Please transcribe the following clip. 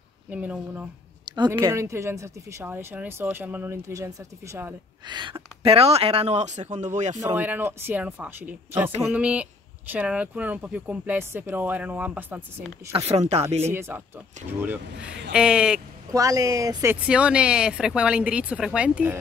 Nemmeno uno. Ok. Nemmeno l'intelligenza artificiale, c'erano i social ma non l'intelligenza artificiale. Però erano, secondo voi, affrontabili? No, erano facili. Cioè, secondo me c'erano alcune un po' più complesse, però erano abbastanza semplici. Affrontabili? Sì, esatto. Giulio. E quale sezione, quale indirizzo frequenti?